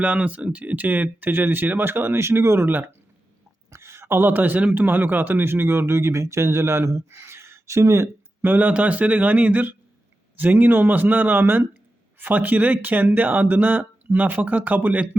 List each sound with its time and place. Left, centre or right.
0.0 s speech: right
3.7 s a man's voice: right
8.4 s speech: right
12.2 s speech: right